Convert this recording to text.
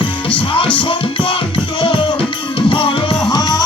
শাসন দণ্ড ধরো।